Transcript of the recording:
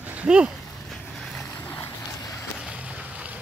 No.